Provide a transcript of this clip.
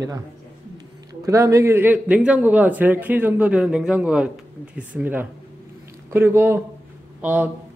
그 다음에 여기 냉장고가 제 키 정도 되는 냉장고가 있습니다. 그리고